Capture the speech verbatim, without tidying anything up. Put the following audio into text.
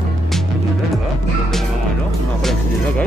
Ganda, diba? Ganda ng mga ano, mga collection nila, guys.